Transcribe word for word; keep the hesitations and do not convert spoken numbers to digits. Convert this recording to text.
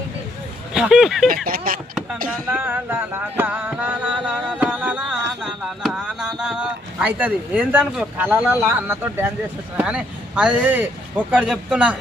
అవుతుంది. ఏంటనుకో కళలలో అన్నతో డ్యాన్స్ చేసేస్తున్నా కానీ అది ఒక్కటి చెప్తున్నా.